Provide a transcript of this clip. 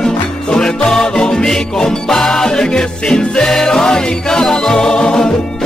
Sobre todo mi compadre que es sincero y calador.